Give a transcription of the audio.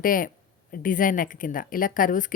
అంటే design neck కింద ఇలా కర్వ్స్.